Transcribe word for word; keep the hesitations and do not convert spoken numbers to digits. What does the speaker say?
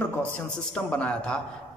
Gaussian system बनाया था।